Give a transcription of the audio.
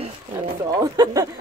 And so on.